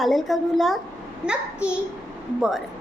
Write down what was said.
चालेल का तुला? नक्की. बरं.